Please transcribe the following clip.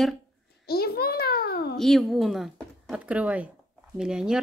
И Вуна. И Вуна. Открывай. Миллионер.